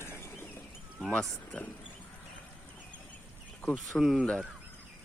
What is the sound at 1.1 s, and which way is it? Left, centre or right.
Speech, centre.